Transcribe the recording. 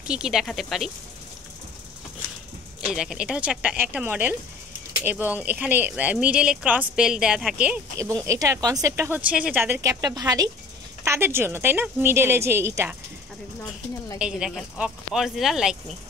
কি কি দেখাতে পারি। এই দেখেন, এটা হচ্ছে একটা মডেল এবং এখানে মিডলে ক্রস বেল্ট দেয়া থাকে এবং এটার কনসেপ্টটা হচ্ছে যে যাদের ক্যাপটা ভারী তাদের জন্য, তাই না? মিডলে যে এটা, এই যে দেখেন, original like me.